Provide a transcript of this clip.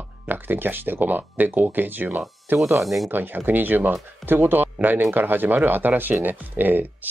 楽天キャッシュで5万。で、合計10万。ってことは年間120万。ってことは来年から始まる新しいね、